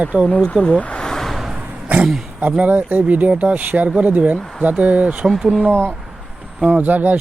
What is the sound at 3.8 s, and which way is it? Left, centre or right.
Speech, right.